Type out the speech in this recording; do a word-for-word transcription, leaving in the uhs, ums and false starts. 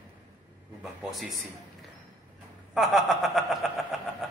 Ubah posisi.